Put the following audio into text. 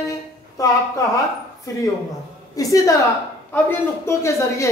तो आपका हाथ फ्री होगा। इसी तरह अब ये नुक्तों के ज़रिए।